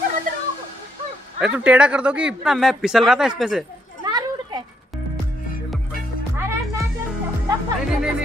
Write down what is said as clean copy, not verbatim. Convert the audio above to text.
अरे तुम टेढ़ा कर दोगी ना, मैं फिसल रहा था इस पे से। नहीं।